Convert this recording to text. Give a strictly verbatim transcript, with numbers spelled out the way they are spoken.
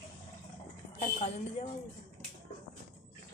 कालंद जावा।